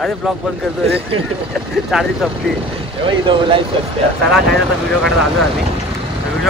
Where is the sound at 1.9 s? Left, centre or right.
Centre.